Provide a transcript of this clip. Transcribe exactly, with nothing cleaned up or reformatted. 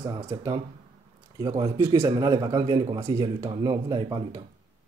En septembre, je vais commencer. Puisque c'est maintenant les vacances viennent de commencer, j'ai le temps. Non, vous n'avez pas le temps.